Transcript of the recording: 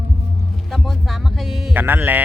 ตำบลสามัคคี กันนั่นแหล